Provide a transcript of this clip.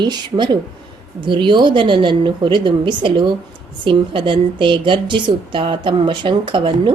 ಭೀಷ್ಮರು ದುರ್ಯೋಧನನನ್ನು ಹುರಿದುಂಬಿಸಲು ಸಿಂಹದಂತೆ ಗರ್ಜಿಸುತ್ತಾ ತಮ್ಮ ಶಂಖವನ್ನು.